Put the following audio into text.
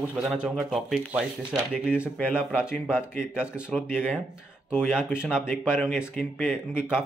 कुछ बताना चाहूँगा टॉपिक वाइज। जैसे आप देख लीजिए, जैसे पहला प्राचीन भारत के इतिहास के स्रोत दिए गए हैं, तो यहाँ क्वेश्चन आप देख पा रहे होंगे स्क्रीन पे, उनकी काफ़ी।